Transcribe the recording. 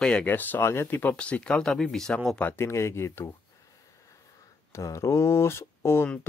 ya guys, soalnya tipe physical tapi bisa ngobatin kayak gitu. Terus untuk